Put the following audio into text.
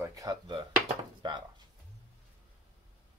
I cut the fat off.